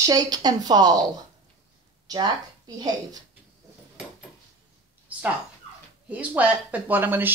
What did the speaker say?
Shake and fall. Jack, behave. Stop. He's wet, but what I'm going to